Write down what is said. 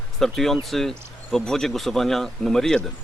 Startujący w obwodzie głosowania numer 1.